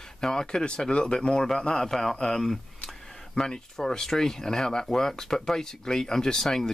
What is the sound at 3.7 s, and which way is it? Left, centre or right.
Speech, centre.